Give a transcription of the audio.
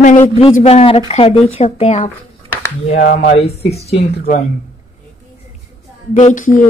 मैंने एक ब्रिज बना रखा है, देख सकते हैं आप। यह हमारी 16th drawing. देखिए।